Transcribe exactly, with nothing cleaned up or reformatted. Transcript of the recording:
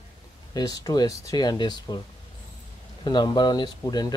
S two, S three and S four. So number one is pudendal.